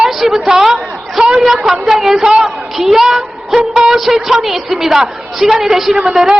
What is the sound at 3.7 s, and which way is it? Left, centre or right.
Music, centre.